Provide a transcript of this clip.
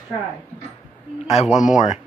Try. I have one more.